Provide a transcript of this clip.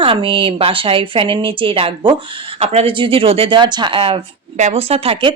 আমি বাসায় ফ্যানের নিচেই রাখবো। আপনাদের যদি রোদে দেওয়ার ব্যবস্থা থাকে।